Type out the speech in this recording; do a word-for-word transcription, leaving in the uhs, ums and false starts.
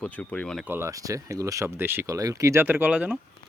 প্রচুর পরিমাণে কলা আসছে। এগুলো সব দেশি কলা। এগুলো কি জাতের কলা জানো?